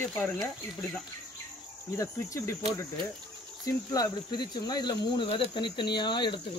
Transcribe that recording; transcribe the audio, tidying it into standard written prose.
பாருங்கள், இப்படி தான் இதை பிச்சு இப்படி போட்டுட்டு சிம்பிளாக இப்படி பிரிச்சோம்னா இதில் 3 விதை தனித்தனியாக எடுத்துக்கலாம்.